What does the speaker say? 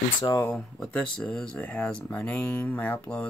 And so what this is, it has my name, my upload.